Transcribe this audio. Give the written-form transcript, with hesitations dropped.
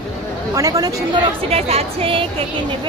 অনেক অনেক সুন্দর অক্সিডাইজ আছে, কে কে নেবে?